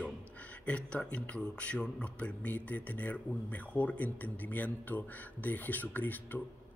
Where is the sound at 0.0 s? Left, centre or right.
Left.